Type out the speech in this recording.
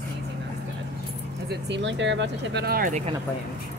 Sneezing, that's good. Does it seem like they're about to tip at all, or are they kind of playing?